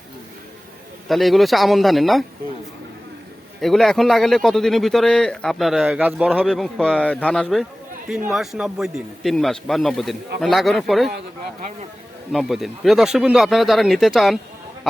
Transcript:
তাহলে এগুলো হচ্ছে আমন ধানের না? এগুলো এখন লাগালে কতদিনের ভিতরে আপনার গাছ বড় হবে এবং ধান আসবে? 3 মাস 90 দিন। 3 মাস বা 90 দিন, মানে লাগানোর পরে 90 দিন। প্রিয় দর্শক বন্ধু, আপনারা যারা নিতে চান।